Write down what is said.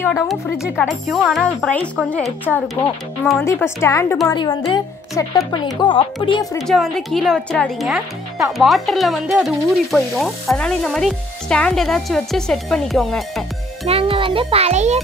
யோடவும் fridge கிடைக்கும், ஆனால் அது ப்ரைஸ் கொஞ்சம் எச்சா இருக்கும். நம்ம வந்து இப்போ ஸ்டாண்டு மாதிரி வந்து செட்டப் பண்ணியிருக்கோம். அப்படியே ஃப்ரிட்ஜை வந்து கீழே வச்சிடாதீங்க, வாட்டரில் வந்து அது ஊறி போயிடும். அதனால் இந்த மாதிரி ஸ்டாண்ட் ஏதாச்சும் வச்சு செட் பண்ணிக்கோங்க. நாங்கள் வந்து பழைய